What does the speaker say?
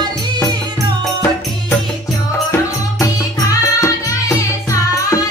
रोटी। चोरों की खा गए।